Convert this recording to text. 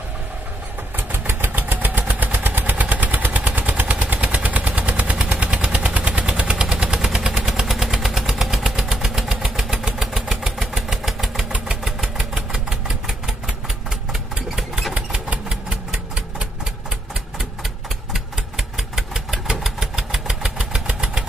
(no speech)